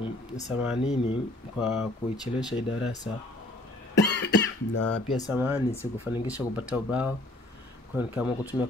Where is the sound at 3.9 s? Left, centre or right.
Left.